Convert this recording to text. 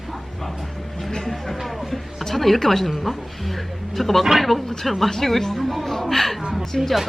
아, 차는 이렇게 마시는 건가? 잠깐 막걸리 먹는 것처럼 마시고 있어. 심지어.